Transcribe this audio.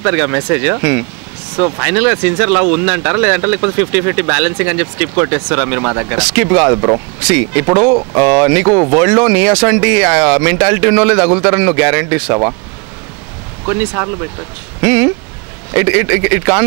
చెప్పారుగా message. So final గా sincere love ఉందంటారా, లేదంటే లేకపోతే 50-50 బ్యాలెన్సింగ్ అని చెప్పి స్కిప్ కొట్టేస్తారా మీరు మా దగ్గర? స్కిప్ కాదు బ్రో. సి, ఇప్పుడు నీకు వరల్డ్లో నీ అసంటి మెంటాలిటీ ఉన్న వాళ్ళే తగులుతారని నువ్వు గ్యారంటీ ఇస్తావా? కొన్నిసార్లు పెట్టొచ్చు. It can.